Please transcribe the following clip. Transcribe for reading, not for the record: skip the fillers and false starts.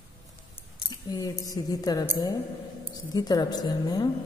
ये एक सीधी तरफ है, सीधी तरफ से हमें।